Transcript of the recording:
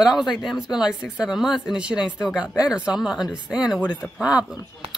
But I was like, damn, it's been like 6-7 months and the shit ain't still got better. So I'm not understanding what is the problem.